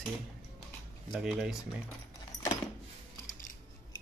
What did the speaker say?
लगेगा इसमें।